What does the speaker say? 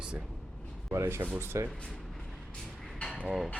আবার এসে পড়ছে। ও।